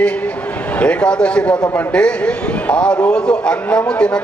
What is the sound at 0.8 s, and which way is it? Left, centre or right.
A man's voice, centre.